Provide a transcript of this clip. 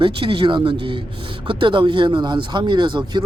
며칠이 지났는지 그때 당시에는 한 3일에서.